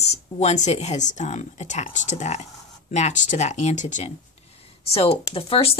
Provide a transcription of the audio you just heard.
Once it has attached to that, matched to that antigen. So the first